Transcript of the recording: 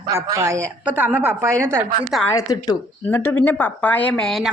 പപ്പായ ഇപ്പം തന്ന പപ്പായനെ തട്ടി താഴത്തിട്ടു. എന്നിട്ട് പിന്നെ പപ്പായ മേനം.